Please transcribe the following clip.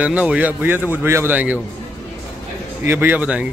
ना भैया, भैया से पूछ, भैया बताएंगे वो, ये भैया बताएंगे।